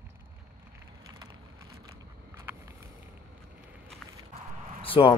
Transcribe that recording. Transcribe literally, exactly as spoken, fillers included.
So